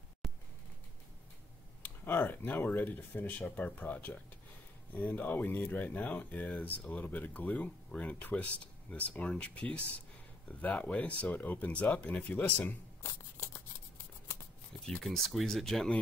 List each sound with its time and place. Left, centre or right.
0.2 s a sound: centre
2.0 s speech: left
15.0 s speech: centre